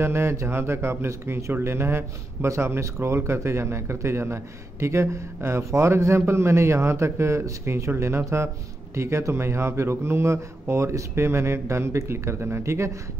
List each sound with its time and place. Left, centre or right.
0.0 s speech: right